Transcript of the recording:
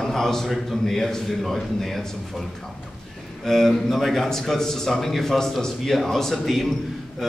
Haus rückt und näher zu den Leuten, näher zum Volk kam. Nochmal ganz kurz zusammengefasst, was wir außerdem